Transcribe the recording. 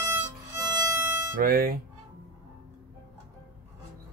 Rê.